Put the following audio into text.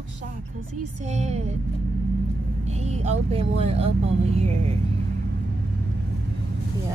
Shop, because he said he opened one up over here. Yeah.